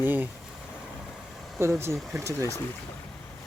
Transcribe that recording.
끝없이 펼쳐져 있습니다.